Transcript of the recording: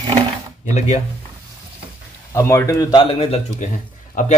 ये लग गया। अब मॉनिटर में जो तार लगने लग चुके हैं। अब क्या